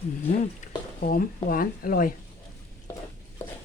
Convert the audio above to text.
หอมหวานอร่อย